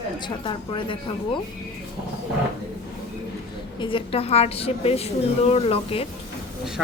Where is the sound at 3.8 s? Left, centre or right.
Left.